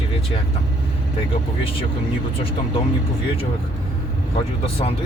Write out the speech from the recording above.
Wiecie, jak tam te jego opowieści, jak on niby coś tam do mnie powiedział, jak chodził do sądu.